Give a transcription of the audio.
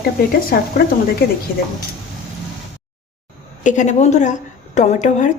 একটা প্লেটে সার্ভ করে তোমাদেরকে দেখিয়ে দেবো। এখানে বন্ধুরা টমেটো ভাত।